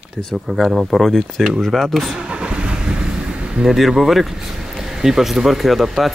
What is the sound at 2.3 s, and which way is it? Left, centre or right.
Vehicle, right.